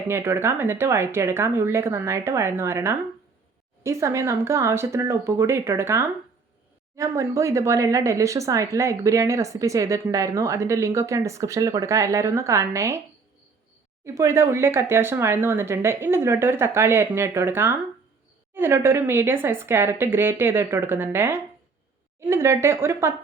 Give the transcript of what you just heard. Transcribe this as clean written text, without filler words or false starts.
അരിഞ്ഞിട്ട് കൊടുക്കാം. എന്നിട്ട് വഴറ്റിയെടുക്കാം. ഈ ഉള്ളിയൊക്കെ നന്നായിട്ട് വഴന്നു വരണം. ഈ സമയം നമുക്ക് ആവശ്യത്തിനുള്ള ഉപ്പ് കൂടി ഇട്ടുകൊടുക്കാം. ഞാൻ മുൻപ് ഇതുപോലെയുള്ള ഡെലിഷ്യസ് ആയിട്ടുള്ള എഗ് ബിരിയാണി റെസിപ്പി ചെയ്തിട്ടുണ്ടായിരുന്നു. അതിന്റെ ലിങ്കൊക്കെ ഞാൻ ഡിസ്ക്രിപ്ഷനിൽ കൊടുക്കാം, എല്ലാവരും ഒന്ന് കാണണേ. ഇപ്പോൾ ഇതാ ഉള്ളിയൊക്കെ അത്യാവശ്യം വഴന്നു വന്നിട്ടുണ്ട്. ഇനി ഇതിലോട്ട് ഒരു തക്കാളി അരിഞ്ഞിട്ട് കൊടുക്കാം. ഇതിലോട്ട് ഒരു medium size carrot great ചെയ്ത് ഇട്ട് കൊടുക്കുന്നുണ്ട്. ഇനി ഇതിലോട്ട് ഒരു 10